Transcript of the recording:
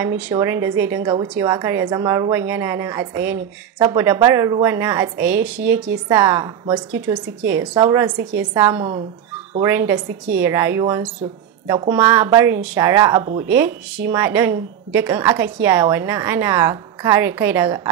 Mishi wurin da zai dinga wucewa, kar ya zama ruwan yana nan a tsaye ne, saboda barin ruwan nan a tsaye shi yake sa mosquito suke, sauran suke samun wurin da suke rayuwansu. Da kuma barin shara a buɗe, shi ma ɗin duk in aka kiyaye wannan ana kare kai daga.